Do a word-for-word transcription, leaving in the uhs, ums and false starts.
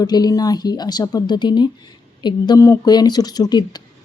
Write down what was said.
नाही अशा पद्धतीने एकदम मोकळी आणि सुटसुटीत.